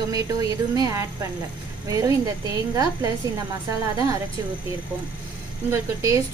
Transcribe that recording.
Tomato எதுவுமே add பண்ணல. வெறும் இந்த தேங்காய் ப்ளஸ் இந்த மசாலா தான் அரைச்சி ஊற்றிருக்கோம். உங்களுக்கு டேஸ்ட்.